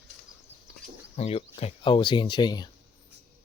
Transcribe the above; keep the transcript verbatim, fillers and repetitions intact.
જો કંઈક આવો સીન છે અહીંયા.